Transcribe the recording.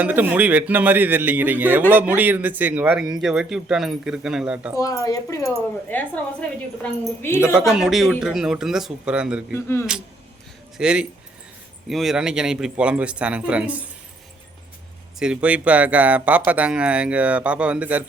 வந்துட்டு முடி வெட்டின மாதிரி தெரியலங்கிறீங்க. எவ்வளோ முடி இருந்துச்சு இங்கே பாருங்க, இங்கே வெட்டி விட்டானுங்க இருக்கணுங்களாட்டம். எப்படி ஏசர ஓசர வெட்டி விட்டுறாங்க உங்களுக்கு. இந்த பக்கம் முடி விட்டுருந்தா சூப்பராக இருந்திருக்கு. சரி, நியூ இயர் அன்னைக்கு என்னை இப்படி புலம்ப வச்சுட்டானுங்க ஃப்ரெண்ட்ஸ். சரி, போய் இப்போ பாப்பா தாங்க, எங்கள் பாப்பா வந்து கருப்பு.